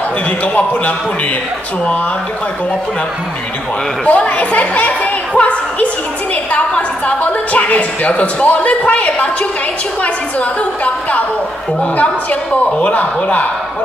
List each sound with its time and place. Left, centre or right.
4.0 s a woman's voice: left
10.6 s a woman's voice: left